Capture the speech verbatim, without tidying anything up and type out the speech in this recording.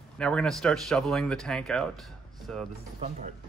Now we're gonna start shoveling the tank out. So this is the fun part.